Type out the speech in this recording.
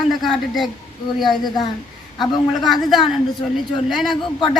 அந்த heart attack உரிய இதுதான், அப்போ உங்களுக்கு அதுதான் என்று சொல்லி சொல்ல எனக்கு பட்ட.